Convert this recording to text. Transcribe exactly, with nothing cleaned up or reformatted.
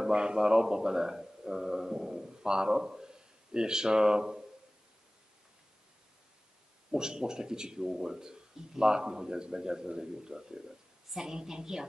Már, már abba bele fárad, és most, most egy kicsit jó volt Igen. látni, hogy ez megy, ez egy jó történet. Szerintem ki.